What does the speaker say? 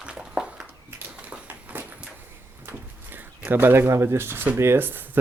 Kabelek nawet jeszcze sobie jest.